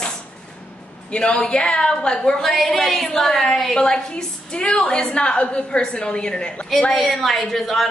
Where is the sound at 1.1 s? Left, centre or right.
Left.